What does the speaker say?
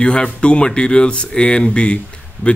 You have two materials A and B, which